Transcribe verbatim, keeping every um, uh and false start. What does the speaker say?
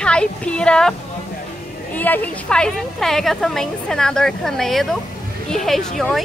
Caipira. E a gente faz entrega também em Senador Canedo e regiões.